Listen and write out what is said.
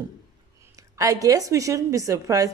I guess we shouldn't be surprised.